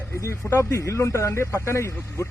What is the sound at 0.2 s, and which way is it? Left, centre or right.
Speech, left.